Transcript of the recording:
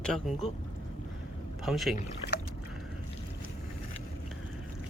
작은 거? 방생이.